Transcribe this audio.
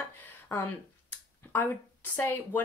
I would say what